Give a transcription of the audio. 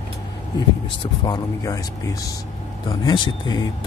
If you wish to follow me guys, please don't hesitate.